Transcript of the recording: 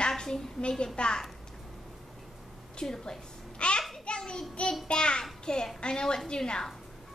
Actually make it back to the place. I accidentally did bad. Okay, I know what to do now.